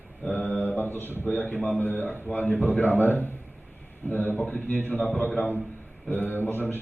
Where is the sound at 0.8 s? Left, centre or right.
Left.